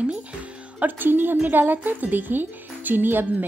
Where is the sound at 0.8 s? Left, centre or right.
Right.